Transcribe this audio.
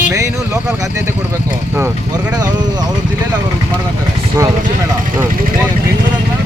ಮೇಯ್ನು local ಆದ್ಯತೆ ಕೊಡಬೇಕು. ಹೊರಗಡೆ ಅವ್ರ ಜಿಲ್ಲೆಯಲ್ಲಿ ಅವ್ರು ಇದು ಮಾಡ್ಕೊಂತಾರೆ ಕೃಷಿ ಮೇಳ. ಬೆಂಗಳೂರಲ್ಲಿ.